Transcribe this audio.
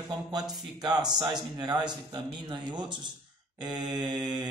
Como quantificar sais minerais, vitamina e outros.